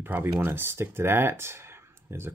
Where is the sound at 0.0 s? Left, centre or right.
Right.